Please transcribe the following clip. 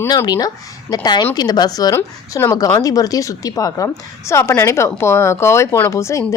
என்ன அப்படின்னா இந்த டைமுக்கு இந்த பஸ் வரும். ஸோ நம்ம காந்திபுரத்தையும் சுற்றி பார்க்கலாம். ஸோ அப்போ நினைப்பேன், கோவை போன புதுசாக இந்த